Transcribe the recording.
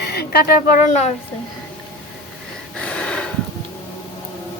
কাটার পরও নড়ছে।